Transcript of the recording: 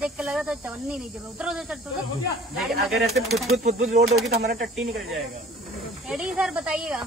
देख के लगा तो चवन्नी नहीं जमा। उतरो उधर, चल, उतरो। अगर ऐसे फुटफुट फुटफुट रोड होगी तो हमारा टट्टी निकल जाएगा। रेडी सर, बताइएगा।